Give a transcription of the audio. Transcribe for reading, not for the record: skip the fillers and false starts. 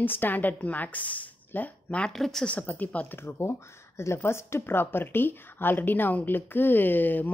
Standard மேக்ஸில் மேட்ரிக்ஸஸை பற்றி பார்த்துட்ருக்கோம். அதில் first property already நான் உங்களுக்கு.